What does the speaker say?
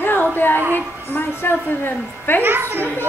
Hell did I hit myself in the face?